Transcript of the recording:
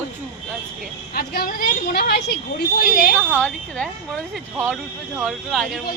প্রচুর আজকে। আজকে আমাদের মনে হয় সেই ঘড়ি পড়লে হাওয়া দিচ্ছে, দেখ মনে হচ্ছে ঝড় উঠবে, ঝড় উঠবে আগের।